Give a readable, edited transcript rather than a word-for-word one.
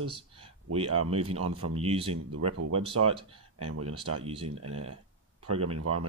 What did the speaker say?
We are moving on from using the REPL website and we're going to start using a programming environment.